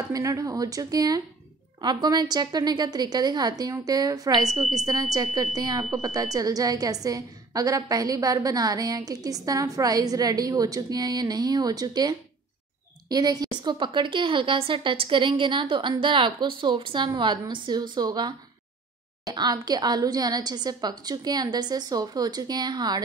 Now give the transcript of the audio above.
7 minute हो चुके हैं। आपको मैं चेक करने का तरीका दिखाती हूँ कि फ्राइज़ को किस तरह चेक करते हैं, आपको पता चल जाए कैसे, अगर आप पहली बार बना रहे हैं कि किस तरह फ्राइज़ रेडी हो चुके हैं या नहीं हो चुके। ये देखिए, इसको पकड़ के हल्का सा टच करेंगे ना तो अंदर आपको सॉफ्ट सा मवाद महसूस होगा। आपके आलू जो है ना अच्छे से पक चुके हैं, अंदर से सॉफ्ट हो चुके हैं, हार्ड।